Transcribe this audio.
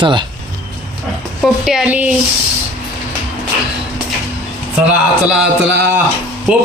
चला. पोपटी आली. चला चला चला.